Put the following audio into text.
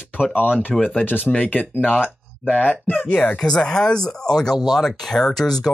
put onto it that just make it not that. Yeah, because it has like a lot of characters